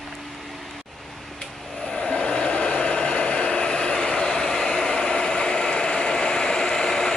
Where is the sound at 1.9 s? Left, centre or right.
Left.